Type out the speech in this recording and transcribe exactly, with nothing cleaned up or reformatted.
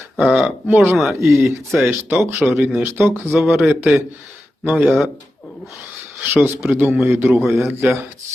А, можна і цей шток, що рідний шток, заварити. Ну, я щось придумаю друге для.